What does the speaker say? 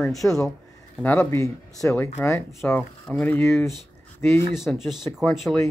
And chisel, and that'll be silly, right? So I'm going to use these and just sequentially.